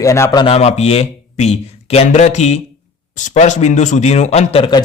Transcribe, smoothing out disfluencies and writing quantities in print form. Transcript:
એના આપણે નામ આપીએ પી. કેન્દ્રથી સ્પર્શ બિંદુ સુધીનું અંતર કે.